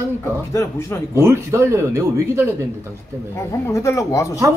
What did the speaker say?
기다려 보시라니까. 뭘 기다려요? 내가 왜 기다려야 되는데 당신 때문에. 아, 환불 해달라고 와서.